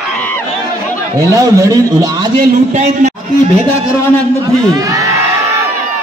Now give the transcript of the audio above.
એલા લડી આજે લૂંટાય જ, બાકી ભેગા કરવાના જ નથી.